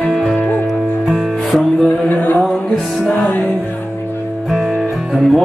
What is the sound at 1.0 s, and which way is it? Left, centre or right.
Music, centre.